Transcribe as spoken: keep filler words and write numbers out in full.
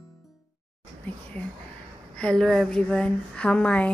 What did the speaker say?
देखिए, hello everyone, हम आए।